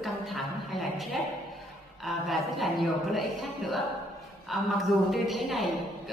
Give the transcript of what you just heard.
Căng thẳng hay là stress và rất là nhiều cái lợi ích khác nữa. Mặc dù tư thế này.